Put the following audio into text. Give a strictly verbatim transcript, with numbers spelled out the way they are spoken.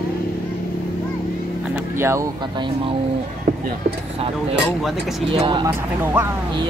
Anak jauh katanya mau Ya. sate. Jauh-jauh gua teh kesini Iya. cuma mas sate doang. Iya.